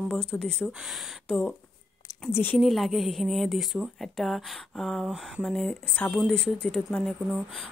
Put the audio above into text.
বস্তু দিছোঁ। তো যিখিনি লাগে সেইখিনিয়ে দিছোঁ। এটা মানে চাবোন দিছোঁ, যিটোত মানে কোনো।